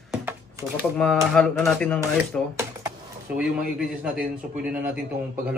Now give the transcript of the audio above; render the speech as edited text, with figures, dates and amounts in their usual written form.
So kapag mahalo na natin ng maayos to, so yung mga ingredients natin, so pwede na natin itong paghalo.